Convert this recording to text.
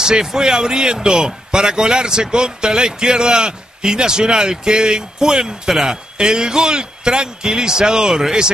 Se fue abriendo para colarse contra la izquierda y Nacional que encuentra el gol tranquilizador. Ese